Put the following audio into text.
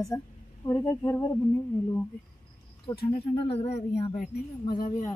और इधर घर वर बने हुए हैं लोगों के, तो ठंडा ठंडा लग रहा है अभी यहाँ बैठने में, मज़ा भी आ रहा है।